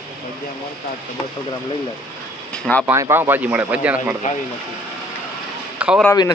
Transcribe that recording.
ભજીયા મળતા તો 200 ગ્રામ લઈ લે. હા, પાઉં ભાજી મળે, ભજીયા નથી મળતા. ખાવી નથી. ખવડાવી.